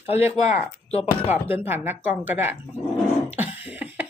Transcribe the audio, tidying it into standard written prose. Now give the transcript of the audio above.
เขาเรียกว่าตัวประกอบเดินผ่านหน้ากล้องก็ได้